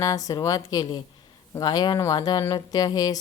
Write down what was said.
सुरुवात केली. गायन, वादन, नृत्य हे.